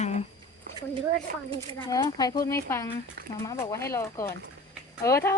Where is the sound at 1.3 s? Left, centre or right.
Right.